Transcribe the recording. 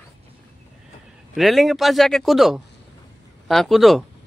Railing के पास जाके कूदो। हाँ कूदो।